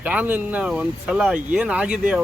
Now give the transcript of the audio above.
ಫ್ಯಾನನ್ನು ಒಂದು ಸಲ ಏನಾಗಿದೆ.